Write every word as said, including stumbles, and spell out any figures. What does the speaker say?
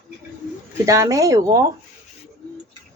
그 다음에 요거.